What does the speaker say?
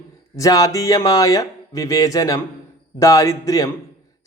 ജാതീയമായ വിവേചനം, ദാരിദ്ര്യം.